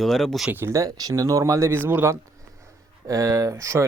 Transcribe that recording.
Bu şekilde. Şimdi normalde biz buradan şöyle.